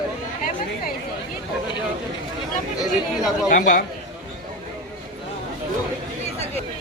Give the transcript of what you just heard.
थांबा.